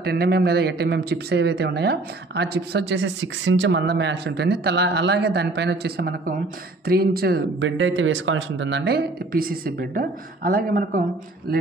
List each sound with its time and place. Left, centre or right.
0.0 s speech: right